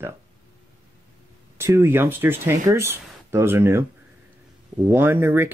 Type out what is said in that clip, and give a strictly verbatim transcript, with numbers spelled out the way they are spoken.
Though. Two Yumsters tankers, those are new. One Rick.